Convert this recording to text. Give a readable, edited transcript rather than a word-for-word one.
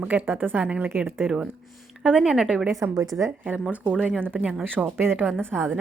നമുക്ക് എത്താത്ത സാധനങ്ങളൊക്കെ എടുത്തു തരുമെന്ന്. അത് തന്നെയാണ് കേട്ടോ ഇവിടെ സംഭവിച്ചത്. ഹെലമോൾ സ്കൂൾ കഴിഞ്ഞ് വന്നപ്പോൾ ഞങ്ങൾ ഷോപ്പ് ചെയ്തിട്ട് വന്ന സാധനം.